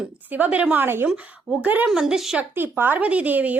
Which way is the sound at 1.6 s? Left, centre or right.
Right.